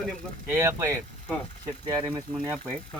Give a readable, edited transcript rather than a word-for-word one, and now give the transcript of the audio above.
नेमकं? हे ॲप आहे. शक्ती RMS म्हणून ॲप आहे.